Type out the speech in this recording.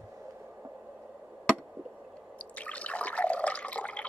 (no speech)